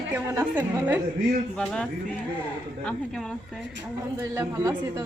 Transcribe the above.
কেমন আছেন বলেন? ভালো আছি, আপনি কেমন আছেন? আলহামদুলিল্লাহ ভালো আছি। তো।